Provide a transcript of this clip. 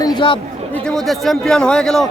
Club ইতিমধ্যে champion হয়ে গেল।